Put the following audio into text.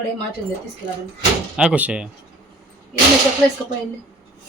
మాటింది, తీసుకెళ్ళాలి. ఆకుషే. ఏమైనా చెప్పులు వేసుకుపోయింది.